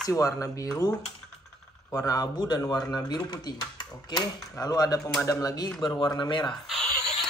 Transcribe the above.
Warna biru, warna abu, dan warna biru putih. Oke, lalu ada pemadam lagi berwarna merah.